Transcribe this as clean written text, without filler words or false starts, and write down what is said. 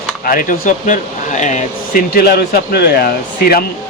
আর এটা হচ্ছে আপনার সেন্টেলার হচ্ছে আপনার সিরাম।